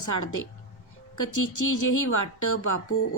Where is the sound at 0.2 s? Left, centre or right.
Left.